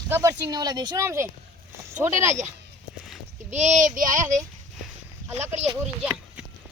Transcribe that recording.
ગબ્બરસિંહ ને ઓલા બે, શું નામ છે, છોટે રાજા, એ બે બે આયા છે. આ લકડીએ સોરીને જ્યાં.